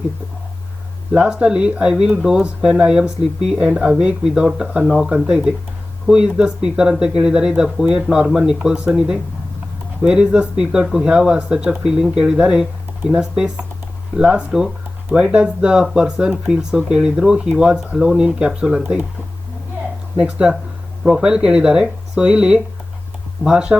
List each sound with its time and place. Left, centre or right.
1.1 s speech: centre
20.1 s speech: centre